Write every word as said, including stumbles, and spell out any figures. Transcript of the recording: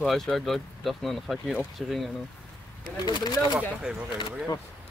Huiswerk dat ik dacht, nou dan ga ik hier een ochtendje ringen en dan... En dat wordt beloond, hè? Wacht, wacht even, wacht even, wacht even.